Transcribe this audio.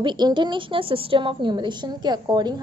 अभी international system of numeration के according.